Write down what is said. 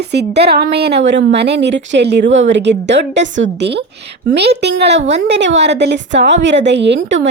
ಸಿದ್ದರಾಮಯ್ಯನವರು ಮನೆ ನಿರೀಕ್ಷೆಯಲ್ಲಿರುವವರಿಗೆ ದೊಡ್ಡ ಸುದ್ದಿ. ಮೇ ತಿಂಗಳ ಒಂದನೇ ವಾರದಲ್ಲಿ 1008.